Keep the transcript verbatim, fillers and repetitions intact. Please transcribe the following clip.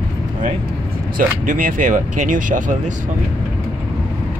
All right. So do me a favor. Can you shuffle this for me?